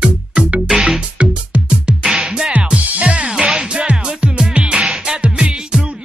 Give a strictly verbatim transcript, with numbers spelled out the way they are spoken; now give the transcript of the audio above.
Now, everyone just listen to me. At the me.